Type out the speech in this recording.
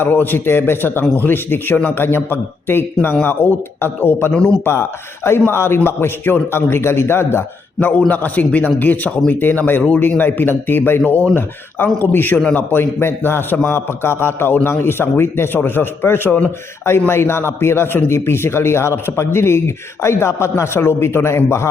Roon si Teves at ang jurisdiksyon ng kanyang pag-take ng oath at o panunumpa ay maaring makwestiyon ang legalidad. Nauna kasing binanggit sa komite na may ruling na ipinagtibay noon ang Commission on Appointment na sa mga pagkakataon ng isang witness o resource person ay may non-appearance, hindi physically harap sa pagdinig, ay dapat nasa loob ito ng embahada.